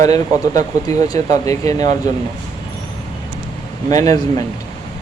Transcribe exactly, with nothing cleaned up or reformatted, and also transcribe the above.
কতটা ক্ষতি হয়েছে তা দেখে নেওয়ার জন্য। ম্যানেজমেন্ট।